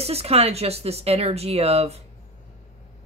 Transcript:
This is kind of just this energy of